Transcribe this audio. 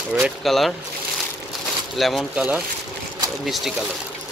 Red colour, lemon colour, মিষ্টি colour.